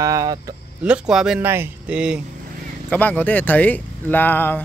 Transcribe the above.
Lướt qua bên này thì các bạn có thể thấy là.